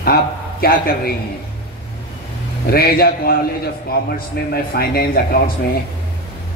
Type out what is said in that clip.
आप क्या कर रही हैं? रहेजा college of commerce में मैं फाइनेंस अकाउंट्स में।